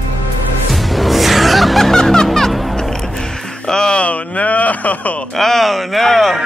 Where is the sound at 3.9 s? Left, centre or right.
Left.